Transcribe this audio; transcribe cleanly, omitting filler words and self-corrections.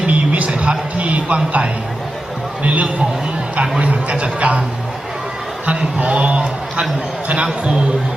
มีวิสัยทัศน์ที่กว้างไกล ในเรื่องของการบริหารการจัดการ ท่านผอท่านคณะครู